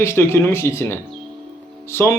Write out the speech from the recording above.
Kış dökülmüş içine. Son.